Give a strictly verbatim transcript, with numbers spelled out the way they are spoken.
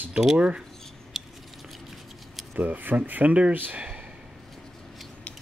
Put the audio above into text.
Door, the front fenders.